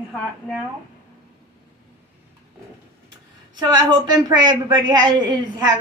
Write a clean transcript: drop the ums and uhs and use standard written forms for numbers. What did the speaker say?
Hot now. So I hope and pray everybody is having